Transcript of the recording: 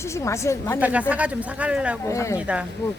시식 맛이 많이 이따가 사과 좀 사가려고 합니다. 뭐.